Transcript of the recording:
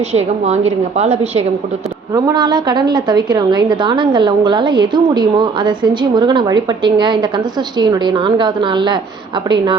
அபிஷேகம் வாங்கிருங்க. பால் அபிஷேகம் கொடுத்து ரொம்ப நாளாக கடனில் தவிக்கிறவங்க இந்த தானங்களில் உங்களால் எது முடியுமோ அதை செஞ்சு முருகனை வழிபட்டீங்க இந்த கந்தசஷ்டியினுடைய 4வது நாளில் அப்படின்னா.